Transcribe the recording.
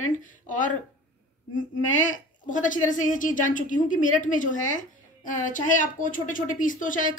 और मैं बहुत अच्छी तरह से ये चीज़ जान चुकी हूँ कि मेरठ में जो है चाहे आपको छोटे छोटे पीस तो चाहे।